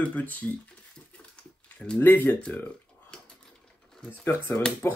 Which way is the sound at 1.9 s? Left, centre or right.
Left.